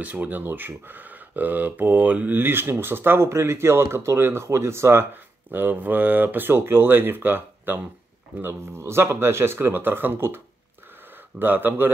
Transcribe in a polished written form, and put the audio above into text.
Сегодня ночью. По лишнему составу прилетело, который находится в поселке Оленевка, там западная часть Крыма, Тарханкут. Да, там говорят,